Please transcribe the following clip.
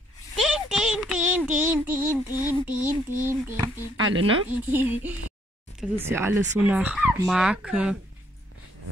Den. Alle, ne? Das ist ja alles so nach Marke.